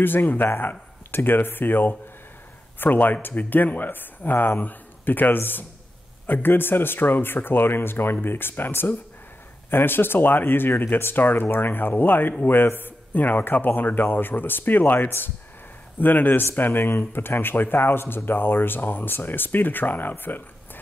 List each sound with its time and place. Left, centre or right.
0.0 s speech: left